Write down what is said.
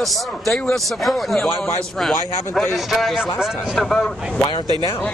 They will support him on this round. Why haven't they this last time? Why aren't they now?